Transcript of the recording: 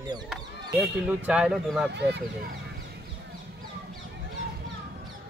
ले टिल्लू चाय लो, दिमाग फ्रेश हो जाई।